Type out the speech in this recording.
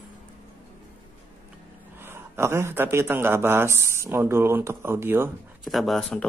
Oke, tapi kita nggak bahas modul untuk audio, kita bahas untuk